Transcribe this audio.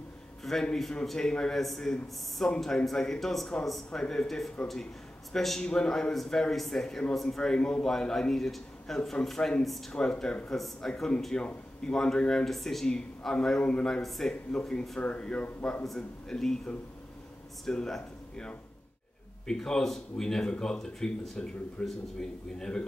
Prevent me from obtaining my medicine sometimes, like it does cause quite a bit of difficulty, especially when I was very sick and wasn't very mobile. I needed help from friends to go out there because I couldn't be wandering around a city on my own when I was sick looking for what was illegal still at, you know. Because we never got the treatment centre in prisons, we never